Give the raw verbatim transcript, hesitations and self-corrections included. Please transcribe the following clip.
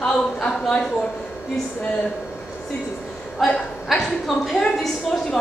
How it apply for these uh, cities. I actually compare these forty-one.